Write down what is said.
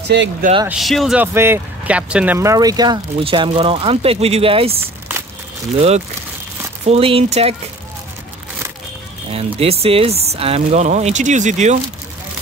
Take the shield of a Captain America, which I'm gonna unpack with you guys. Look, fully intact. And this is, I'm gonna introduce with you.